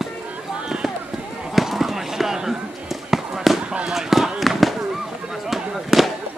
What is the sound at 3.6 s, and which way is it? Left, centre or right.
Fireworks, right.